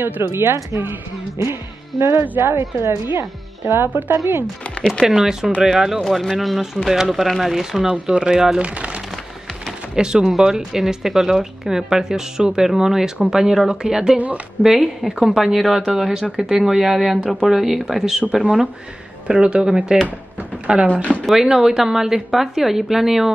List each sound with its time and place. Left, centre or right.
0.2 s speech: right
2.2 s speech: right
5.0 s a woman's voice: centre
7.8 s a woman's voice: centre
8.6 s speech: right
9.9 s a woman's voice: centre
14.1 s speech: right
14.6 s a woman's voice: centre
19.2 s a woman's voice: centre
20.3 s a sound: right
20.9 s speech: left
21.4 s a woman's voice: centre